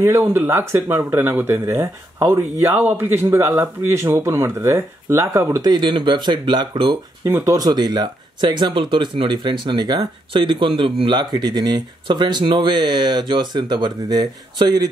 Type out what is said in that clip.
ಹೇಳೋ ಒಂದು lock set ಮಾಡಿಬಿಟ್ರೆ ಏನಾಗುತ್ತೆ ಅಂದರೆ, ಅವರು ಯಾವ ಅಪ್ಲಿಕೇಶನ್ ಬೇಕು ಅಲ್ಲಿ ಅಪ್ಲಿಕೇಶನ್ ಓಪನ್ ಮಾಡಿದ್ರೆ ಲಾಕ್ ಆಗ್ಬಿಡುತ್ತೆ. ಇದೇನು ವೆಬ್ಸೈಟ್ ಬ್ಲಾಕ್ಡು ನಿಮಗೆ ತೋರಿಸೋದೇ ಇಲ್ಲ. ಸೊ ಎಕ್ಸಾಂಪಲ್ ತೋರಿಸ್ತೀನಿ ನೋಡಿ ಫ್ರೆಂಡ್ಸ್ ನಾನೀಗ. ಸೊ ಇದಕ್ಕೊಂದು ಲಾಕ್ ಇಟ್ಟಿದ್ದೀನಿ. ಸೊ ಫ್ರೆಂಡ್ಸ್, ನೋವೇ ಜೋಸ್ ಅಂತ ಬರ್ತಿದೆ. ಸೊ ಈ ರೀತಿ.